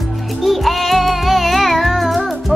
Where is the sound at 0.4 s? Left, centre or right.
Centre.